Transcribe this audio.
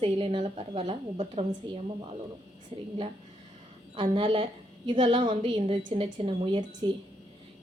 செய்யலைனாலும் பரவாயில்ல, உபத்திரவம் செய்யாமல் வாழணும், சரிங்களா? அதனால் இதெல்லாம் வந்து இந்த சின்ன சின்ன முயற்சி.